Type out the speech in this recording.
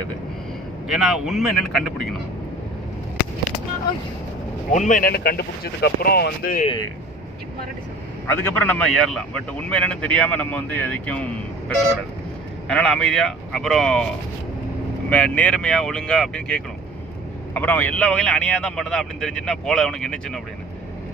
ஏன்னா உண்மை என்னன்னு கண்டுபிடிக்கணும். உண்மை என்னன்னு கண்டுபிடிச்சதுக்கப்புறம் வந்து அதுக்கப்புறம் நம்ம ஏறலாம். பட் உண்மை என்னன்னு தெரியாமல் நம்ம வந்து எதுக்கும் பேசக்கூடாது. அதனால் அமைதியாக அப்புறம் நேர்மையாக ஒழுங்கா அப்படின்னு கேட்கணும். அப்புறம் அவன் எல்லா வகையிலும் அநியாயம் தான் பண்ணுதான் அப்படின்னு தெரிஞ்சுன்னா போல அவனுக்கு என்ன சின்ன அப்படின்னு.